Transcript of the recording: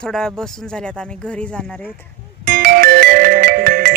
थोडा बसून झाले, आता आम्ही घरी जाणार आहेत.